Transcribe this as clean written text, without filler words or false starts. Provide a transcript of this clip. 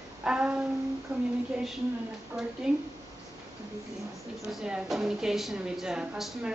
Communication and networking. It was communication with customer.